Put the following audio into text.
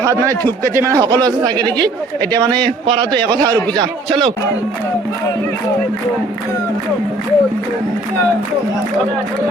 মানে ধূপ কাটি মানে সকলো আছে চাগে নেকি। এতিয়া মানে কৰাটো কথা আৰু পূজা। চলো।